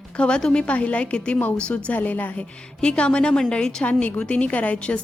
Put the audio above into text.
खवा तुम्ही पाहिलाय किती मऊसूत झालेला आहे. ही कामना मंडळी छान निगुतीने करायची असते.